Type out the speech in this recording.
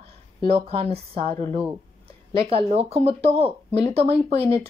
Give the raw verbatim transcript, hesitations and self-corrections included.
లోకానుసారులు, లేక లోకముతో మిళితమైపోయినటువంటి.